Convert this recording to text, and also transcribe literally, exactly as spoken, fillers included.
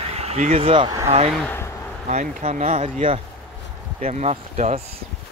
Wie gesagt, ein, ein Kanadier, der macht das.